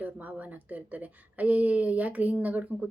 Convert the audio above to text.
ಅವ್ರ ಮಾವ ನಗ್ತಾ ಇರ್ತಾರೆ. ಅಯ್ಯಯ್ಯ, ಯಾಕ್ರಿ ಹಿಂಗೆ ನಗಾಡ್ಕೊಂಡು.